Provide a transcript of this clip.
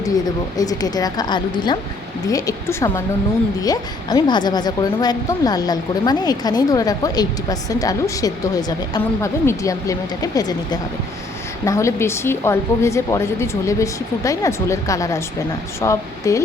দিয়ে দেবো। এই যে কেটে রাখা আলু দিলাম, দিয়ে একটু সামান্য নুন দিয়ে আমি ভাজা ভাজা করে নেবো, একদম লাল লাল করে। মানে এখানেই ধরে রাখো 80% আলু সেদ্ধ হয়ে যাবে, এমনভাবে মিডিয়াম ফ্লেমে এটাকে ভেজে নিতে হবে। না হলে বেশি অল্প ভেজে পরে যদি ঝোলে বেশি ফুটাই না, ঝোলের কালার আসবে না, সব তেল।